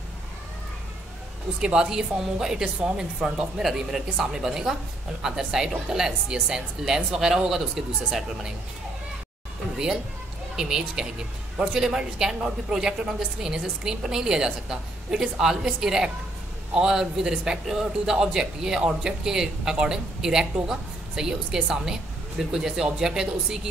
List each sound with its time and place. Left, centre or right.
1.6 s a man's voice: centre
10.5 s a man's voice: centre